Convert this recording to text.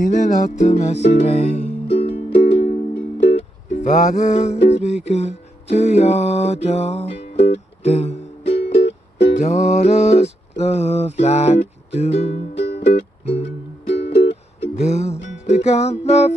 Cleaning up the messy rain. Fathers, be good to your daughter. Daughters love like you do. Girls become love.